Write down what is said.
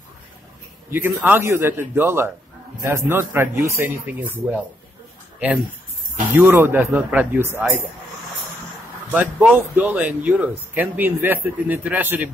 You can argue that the dollar does not produce anything as well, and euro does not produce either. But both dollar and euros can be invested in a treasury.